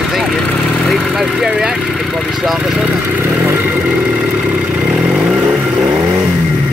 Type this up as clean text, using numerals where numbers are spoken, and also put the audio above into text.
Thinking, even most geriatric could probably start this one.